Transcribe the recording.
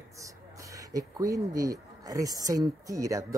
E quindi risentire addosso.